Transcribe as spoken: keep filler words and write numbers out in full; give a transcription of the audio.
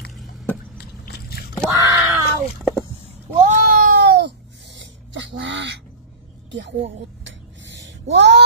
Wow! Wow! জ্বালা। দেখো।